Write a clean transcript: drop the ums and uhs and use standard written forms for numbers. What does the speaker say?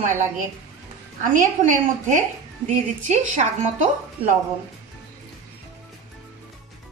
লাগে। আমি এখন এর মধ্যে দিয়ে দিচ্ছি স্বাদ মতো লবণ।